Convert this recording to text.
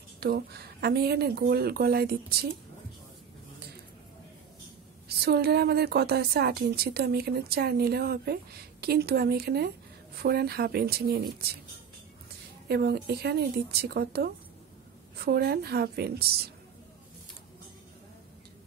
তো আমি এখানে গোল গলায় দিচ্ছি। শোল্ডার আমাদের কত আছে 8 ইঞ্চি, তো আমি এখানে 4 নিলেও হবে, কিন্তু আমি এখানে 4.5 ইঞ্চি নিয়ে নিচ্ছি এবং এখানে দিচ্ছি কত 4.5 ইঞ্চ।